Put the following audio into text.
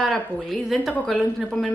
Πάρα πολύ, δεν τα κοκαλώνει την επόμενη.